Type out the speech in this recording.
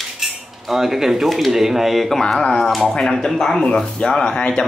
Rồi cái kìm chuốt cái dây điện này có mã là 125.8 mọi người, giá là.